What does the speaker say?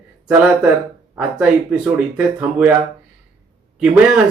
चला तर आजचा एपिसोड इथेच थांबूया. किमया.